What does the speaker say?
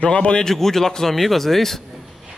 Jogar uma bolinha de gude lá com os amigos, às vezes.